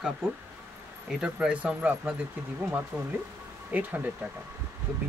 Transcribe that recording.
কাপড়, এটার প্রাইস আমরা আপনাদেরকে দিব মাত্র অনলি 800 টাকা। তো।